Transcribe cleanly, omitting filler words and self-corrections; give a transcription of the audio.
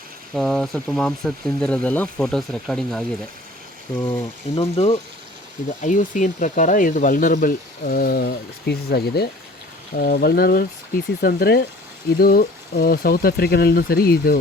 ಸ್ವಲ್ಪ ಮಾಂಸ ತಿಂದಿರೋದೆಲ್ಲ photos recording ಆಗಿದೆ. ಸೊ ಇನ್ನೊಂದು, ಇದು IUCN ಪ್ರಕಾರ ಇದು ವಲ್ನರಬಲ್ ಸ್ಪೀಸೀಸ್ ಆಗಿದೆ. ವಲ್ನರಬಲ್ ಸ್ಪೀಸೀಸ್ ಅಂದರೆ ಇದು ಸೌತ್ ಆಫ್ರಿಕಾನಲ್ಲೂ ಸರಿ ಇದು.